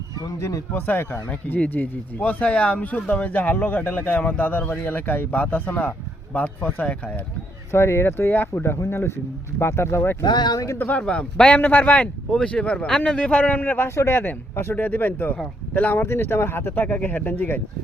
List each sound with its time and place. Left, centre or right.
0.3 s speech: left
0.7 s speech: left
7.7 s speech: left
10.2 s speech: left
10.8 s speech: left
11.0 s speech: centre